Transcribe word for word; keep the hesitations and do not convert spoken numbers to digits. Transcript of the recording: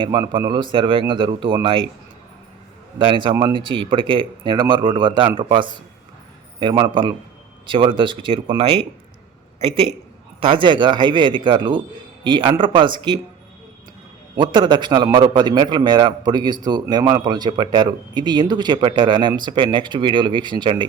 నిర్మాణ పనులు శరవేగంగా జరుగుతూ ఉన్నాయి. దానికి సంబంధించి ఇప్పటికే నిడమర్రు రోడ్డు వద్ద అండర్ పాస్ నిర్మాణ పనులు చివరి దశకు చేరుకున్నాయి. అయితే తాజాగా హైవే అధికారులు ఈ అండర్ పాస్కి ఉత్తర దక్షిణాల మరో పది మీటర్ల మేర పొడిగిస్తూ నిర్మాణ పనులు చేపట్టారు. ఇది ఎందుకు చేపట్టారు అనే అంశంపై నెక్స్ట్ వీడియోలో వీక్షించండి.